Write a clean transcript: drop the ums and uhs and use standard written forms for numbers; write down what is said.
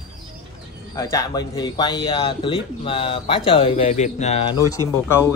Ở trại mình thì quay clip mà quá trời về việc nuôi chim bồ câu.